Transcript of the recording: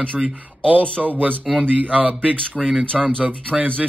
Also was on the big screen in terms of transition.